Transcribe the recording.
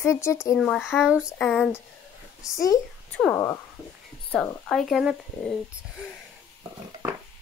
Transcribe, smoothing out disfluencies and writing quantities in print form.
Fidget in my house and see tomorrow. So I gonna put.